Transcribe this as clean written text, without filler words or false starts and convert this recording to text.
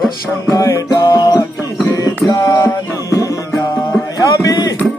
রসনায় ডাকিতে জানি না আমি।